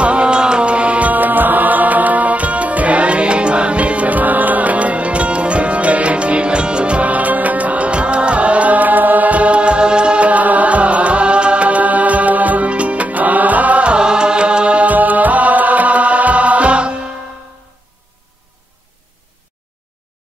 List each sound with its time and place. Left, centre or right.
0.0 s music: right
13.9 s music: right
14.9 s music: right